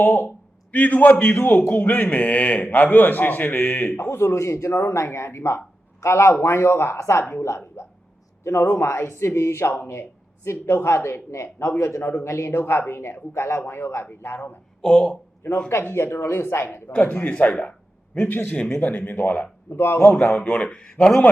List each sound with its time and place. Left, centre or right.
0.0 s a man's voice: left
1.4 s a man's voice: left
4.1 s speech: left
6.4 s speech: left
7.0 s speech: left
7.8 s speech: left
14.8 s speech: centre
15.4 s speech: left
15.9 s speech: left
16.9 s a man's voice: left
17.5 s a sound: left
18.2 s a man's voice: left
19.7 s speech: left
20.2 s a man's voice: left; by 21.2 s centre